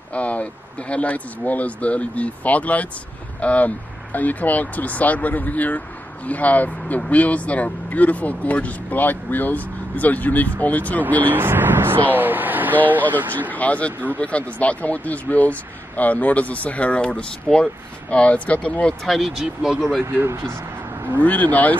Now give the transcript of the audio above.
The headlights as well as the LED fog lights. And you come out to the side right over here, you have the wheels that are beautiful, gorgeous black wheels. These are unique only to the Willys, so no other Jeep has it. The Rubicon does not come with these wheels, nor does the Sahara or the Sport. It's got the little tiny Jeep logo right here, which is really nice.